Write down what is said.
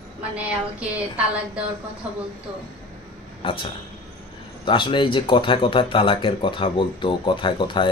মানে আমাকে তালাক দেওয়ার কথা বলতো। আচ্ছা, তো আসলে এই যে কথায় কথায় তালাকের কথা বলতো, কথায় কথায়।